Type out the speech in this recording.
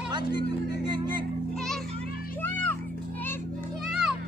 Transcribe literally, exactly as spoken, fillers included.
Kick, kick, kick.